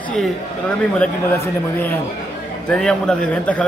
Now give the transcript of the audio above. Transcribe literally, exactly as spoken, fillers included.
Sí, pero lo mismo el equipo defiende muy bien. Teníamos una desventaja.